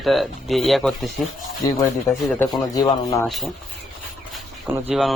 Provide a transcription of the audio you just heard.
এটা দিয়ে ইয়া করতেছি, স্প্রে করে দিতেছি যাতে কোনো জীবাণু না আসে, কোনো জীবাণু।